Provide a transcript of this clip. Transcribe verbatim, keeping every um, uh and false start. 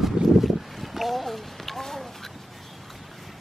Oh, oh.